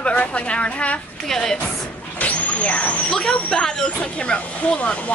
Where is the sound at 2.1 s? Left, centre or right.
Left.